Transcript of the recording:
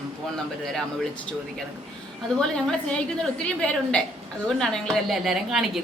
Phone number തരാം, അമ്മ വിളിച്ച് ചോദിക്കാനൊക്കെ. അതുപോലെ ഞങ്ങളെ സ്നേഹിക്കുന്നവർ ഒത്തിരിയും പേരുണ്ട്. അതുകൊണ്ടാണ് ഞങ്ങളെല്ലാം എല്ലാവരെയും കാണിക്കുന്നത്.